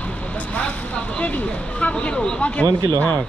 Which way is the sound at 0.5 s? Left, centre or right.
Left.